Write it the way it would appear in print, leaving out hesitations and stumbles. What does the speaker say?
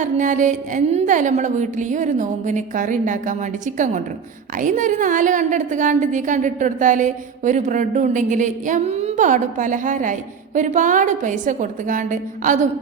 പറഞ്ഞാൽ എന്തായാലും നമ്മളെ വീട്ടിൽ ഈ ഒരു നോമ്പിന് കറി ഉണ്ടാക്കാൻ വേണ്ടി ചിക്കൻ കൊണ്ടുവരും. അതിനൊരു 4 കണ്ടെടുത്ത് കണ്ട് തീ കണ്ടിട്ട് കൊടുത്താൽ ഒരു ബ്രെഡും ഉണ്ടെങ്കിൽ എമ്പാട് പലഹാരമായി. ഒരുപാട് പൈസ കൊടുത്തുകാണ്ട് അതും.